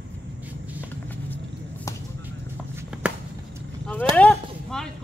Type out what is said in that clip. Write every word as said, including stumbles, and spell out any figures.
Service.